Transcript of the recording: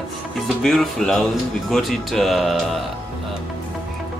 It's a beautiful house. We got it.